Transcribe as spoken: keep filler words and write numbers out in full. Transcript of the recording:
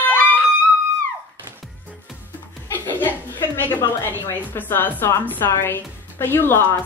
Yeah, you couldn't make a bubble anyways, Priscilla, so I'm sorry. But you lost.